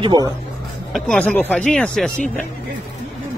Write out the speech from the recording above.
De boa. Aqui com essa almofadinha, assim, né?